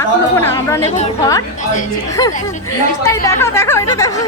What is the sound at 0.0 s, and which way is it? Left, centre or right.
Speech, centre.